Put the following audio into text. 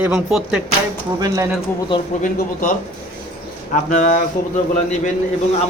এবং প্রত্যেকটাই প্রবীণ লাইনের কবুতর, প্রবীণ কবুতর। আপনারা কবুতরগুলো নেবেন এবং।